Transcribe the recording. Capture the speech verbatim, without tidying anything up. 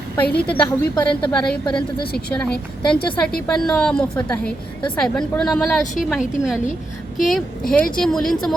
पहिली ते दहावीपर्यंत, बारावीपर्यंत जे शिक्षण आहे त्यांच्यासाठी पण अ, मोफत आहे. तर साहेबांकडून आम्हाला अशी माहिती मिळाली की हे जे मुलींचं.